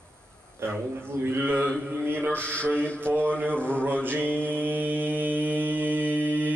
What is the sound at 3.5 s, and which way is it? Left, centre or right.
Speech, centre.